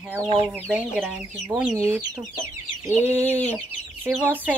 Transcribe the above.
É um ovo bem grande, bonito. E se você